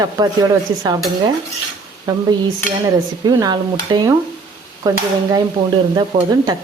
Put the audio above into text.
சப்பாத்தியோடு வச்சு சாப்பிடுங்க. ரொம்ப ஈஸியான ரெசிபி. 4 முட்டையும் கொஞ்சம் வெங்காயம் பூண்டு இருந்தால் போதும்.